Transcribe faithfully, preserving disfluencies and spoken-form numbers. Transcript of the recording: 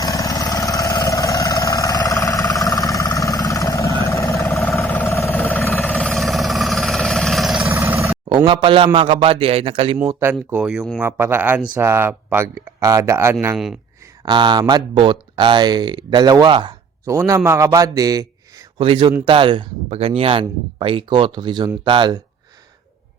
O nga pala mga kabady ay nakalimutan ko yung mga paraan sa pagdaan ng uh, mudboat ay dalawa. So una mga kabady, horizontal, pag ganyan, paikot, horizontal.